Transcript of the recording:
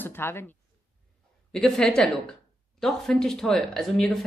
Total, wenn mir gefällt der Look. Doch, finde ich toll. Also mir gefällt